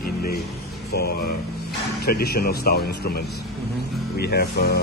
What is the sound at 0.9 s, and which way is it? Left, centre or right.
Speech, left.